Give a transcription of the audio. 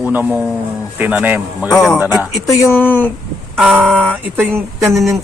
Una mong tinanim, magaganda na. Ito yung tinanim.